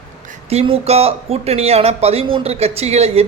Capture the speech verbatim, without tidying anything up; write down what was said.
திமுக கூட்டணியான பதிமூன்று கட்சிகளை.